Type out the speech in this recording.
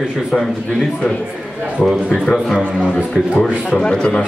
Хочу с вами поделиться вот прекрасным, так сказать, творчеством. Это наш